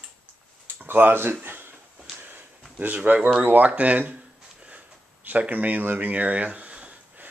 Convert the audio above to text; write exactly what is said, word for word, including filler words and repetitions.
Closet. This is right where we walked in. Second main living area.